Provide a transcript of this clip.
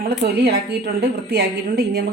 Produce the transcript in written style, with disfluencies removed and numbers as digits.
നമ്മൾ തൊലി ഇളക്കിയിട്ടുണ്ട്, വൃത്തിയാക്കിയിട്ടുണ്ട്. ഇനി നമുക്ക്